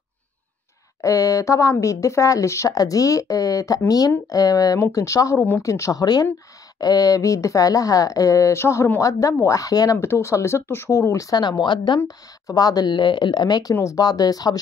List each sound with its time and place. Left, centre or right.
1.0 s speech: left
2.7 s speech: left
6.8 s speech: left
9.4 s speech: left
9.9 s speech: left
11.3 s speech: left
12.4 s speech: left